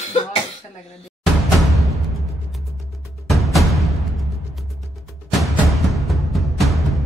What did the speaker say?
बहुत अच्छा लग रहा है।